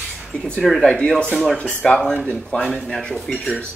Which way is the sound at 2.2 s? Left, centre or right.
Left.